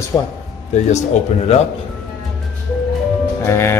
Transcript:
Guess what? They just open it up and